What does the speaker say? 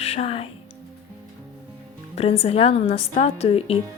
Принц глянув на статую і.